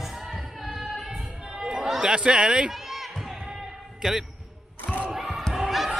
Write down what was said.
That's it, Ellie. Get it.